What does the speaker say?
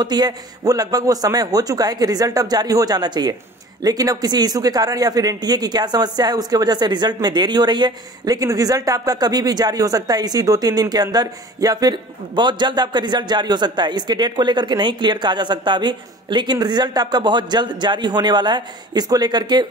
होती है, वो लगभग वो समय हो चुका है कि रिजल्ट अब जारी हो जाना चाहिए। लेकिन अब किसी इशू के कारण या फिर एनटीए की क्या समस्या है उसके वजह से रिजल्ट में देरी हो रही है। लेकिन रिजल्ट आपका कभी भी जारी हो सकता है इसी 2-3 दिन के अंदर, या फिर बहुत जल्द आपका रिजल्ट जारी हो सकता है। इसके डेट को लेकर के नहीं क्लियर कहा जा सकता अभी, लेकिन रिजल्ट आपका बहुत जल्द जारी होने वाला है। इसको लेकर के।